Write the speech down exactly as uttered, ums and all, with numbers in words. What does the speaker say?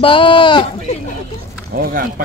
Ba? Oo nga.